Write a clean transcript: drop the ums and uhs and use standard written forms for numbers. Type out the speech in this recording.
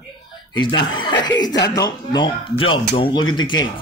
He's not. He's not. Don't, Joe, don't look at the cake.